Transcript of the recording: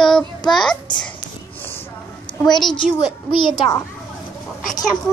But where did we adopt? I can't believe.